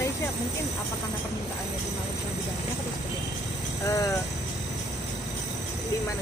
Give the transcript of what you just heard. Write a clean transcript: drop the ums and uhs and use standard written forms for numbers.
Malaysia mungkin apa karena permintaannya di Malaysia lebih banyak atau seperti apa? Di mana?